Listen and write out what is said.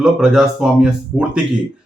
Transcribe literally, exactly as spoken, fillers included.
ప్రజాస్వామ్య స్ఫూర్తికి.